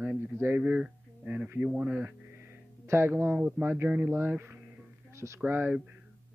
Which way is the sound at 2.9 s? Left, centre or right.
Right.